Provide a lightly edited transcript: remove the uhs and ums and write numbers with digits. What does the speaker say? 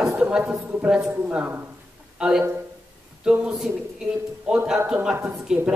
Automatickú pračku mám, ale to musím ísť od automatickej.